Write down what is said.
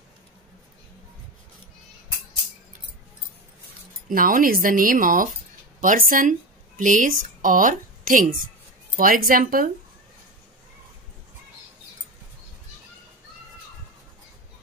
Noun is the name of person, place or things. For example,